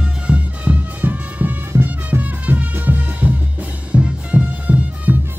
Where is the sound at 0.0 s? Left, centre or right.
Centre.